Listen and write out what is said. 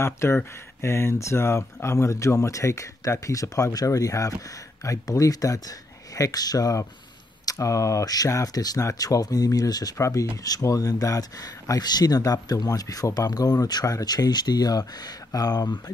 Adapter, and I'm gonna take that piece apart, which I already have. I believe that hex shaft is not 12 millimeters, it's probably smaller than that. I've seen an adapter once before, but I'm going to try to change the